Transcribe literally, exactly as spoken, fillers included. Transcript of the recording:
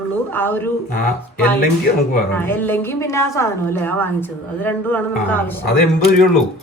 ആ ഒരു ആ, അല്ലെങ്കിൽ നമുക്ക് വേറെ. അല്ലെങ്കിൽ പിന്നെ ആ സാധനം അല്ലേ ആ വാങ്ങിച്ചത്, അത് രണ്ടുമാണ് നമുക്ക് ആവശ്യം. അത് എൺപത് രൂപയുള്ളൂ.